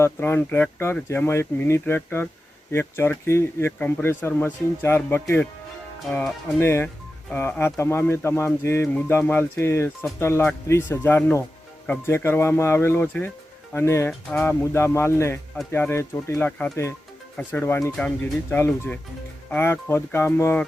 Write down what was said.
ત્રણ ટ્રેક્ટર, જેમાં એક મિની ટ્રેક્ટર, એક ચરખી, એક કમ્પ્રેસર મશીન, ચાર બકેટ અને આ તમામે તમામ જે મુદ્દામાલ છે એ 17,30,000નો કબજે કરવામાં આવેલો છે અને આ મુદ્દામાલને અત્યારે ચોટીલા ખાતે ખસેડવાની કામગીરી ચાલુ છે. આ ખોદકામ.